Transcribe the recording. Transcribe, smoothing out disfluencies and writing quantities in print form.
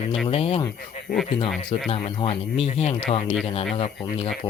แลงๆ โอ้ พี่น้อง ซดน้ำฮ้อนๆ นี่มีแฮงท้องดีขนาดเนาะครับผม นี่ครับผม